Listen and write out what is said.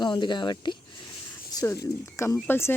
ఉంది కాబట్టి so compulsory.